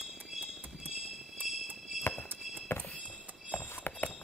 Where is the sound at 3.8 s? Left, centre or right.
Left.